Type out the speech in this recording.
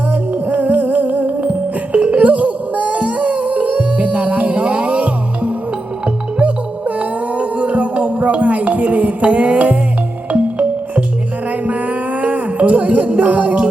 ลูกแม่ เป็นอะไรเนาะ ลูกแม่ โอ้คือร้องห่มร้องไห้คิริเท เป็นอะไรมา ช่วยฉันด้วย